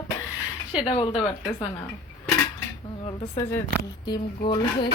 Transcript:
সেটা বলতে পারতেছে না। বলতেছে যে ডিম গোল হয়ে।